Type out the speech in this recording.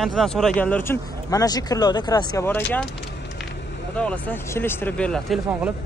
Variantidan so'raganlar uchun mana shu крыло da краска bor ekan. Xudo xohlasa, kelishtirib beriladi. Telefon qilib.